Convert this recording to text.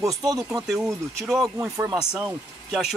Gostou do conteúdo? Tirou alguma informação que achou